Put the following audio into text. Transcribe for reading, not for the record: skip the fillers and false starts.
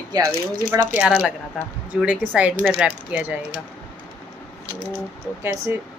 क्या गई, मुझे बड़ा प्यारा लग रहा था। जूड़े के साइड में रैप किया जाएगा। तो कैसे।